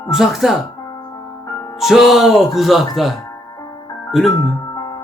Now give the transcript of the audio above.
Uzakta. Çok uzakta. Ölüm mü?